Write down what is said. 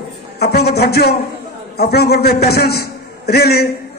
ଆପଣଙ୍କ ଧୈର୍ଯ୍ୟ, ଆପଣଙ୍କର ପେସେନ୍ସ ରିଏଲି।